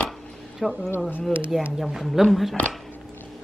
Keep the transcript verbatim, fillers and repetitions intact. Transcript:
Trời ơi, người vàng dòng tùm lum hết rồi.